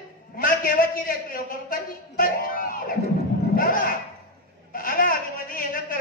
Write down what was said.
مان کي وٺي ڏي، تون اهو ڪم ڪندي بس. بابا الله به وڃي ائين نه ڪر.